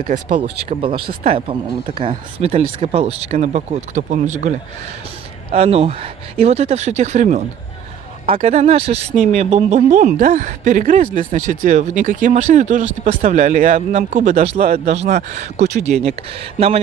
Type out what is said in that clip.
Такая с полосочкой была, шестая, по-моему, такая, с металлической полосочкой на боку, вот кто помнит «Жигули». Ну, и вот это все тех времен. А когда наши с ними бум-бум-бум, да, перегрызли, значит, в никакие машины тоже не поставляли. А нам Куба должна кучу денег. Нам они